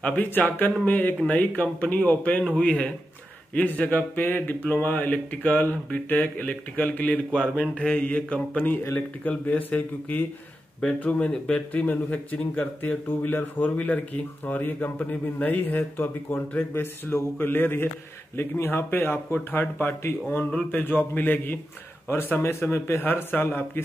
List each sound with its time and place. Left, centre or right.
0.0 s speech: left
11.0 s speech: centre
11.7 s speech: left
22.0 s speech: left